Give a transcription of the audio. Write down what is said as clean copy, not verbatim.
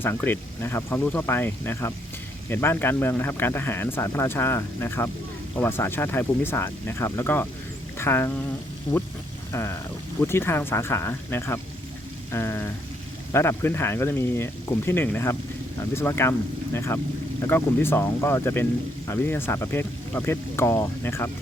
ษาอังกฤษนะครับ ความรู้ทั่วไปนะครับเหตุบ้านการเมืองนะครับ การทหารศาสตร์พระราชานะครับ ประวัติศาสตร์ชาติไทยภูมิศาสตร์นะครับ แล้วก็ทาง วุฒิทางสาขานะครับ ระดับพื้นฐานก็จะมีกลุ่มที่1นะครับวิศวกรรมนะครับ แล้วก็กลุ่มที่ 2 ก็จะเป็นวิทยาศาสตร์ประเภทกนะครับ